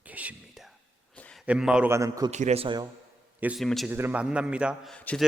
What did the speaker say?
계십니다. 엠마오로 가는 그 길에서요, 예수님은 제자들을 만납니다.